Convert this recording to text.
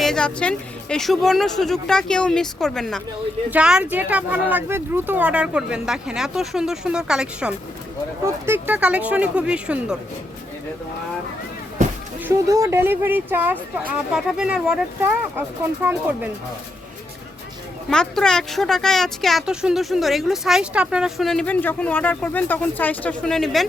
পেয়ে যাচ্ছেন। এই সুবর্ণ সুযোগটা কেউ মিস করবেন না। যার যেটা ভালো লাগবে দ্রুত অর্ডার করবেন। দেখেন এত সুন্দর সুন্দর কালেকশন, প্রত্যেকটা কালেকশনই খুবই সুন্দর। শুধু ডেলিভারি চার্জ পাঠাবেন আর অর্ডারটা কনফার্ম করবেন। মাত্র 100 টাকায় আজকে এত সুন্দর সুন্দর। এগুলো সাইজটা আপনারা শুনে নেবেন, যখন অর্ডার করবেন তখন সাইজটা শুনে নেবেন।